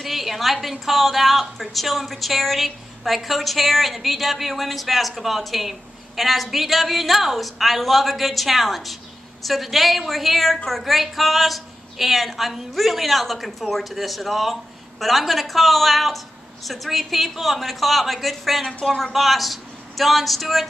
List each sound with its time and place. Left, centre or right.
0.0 s a woman's voice: centre
18.7 s speech: centre
19.1 s speech: centre